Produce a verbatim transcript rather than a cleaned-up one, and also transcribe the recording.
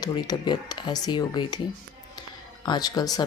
थोड़ी तबीयत ऐसी हो गई थी। आजकल सब।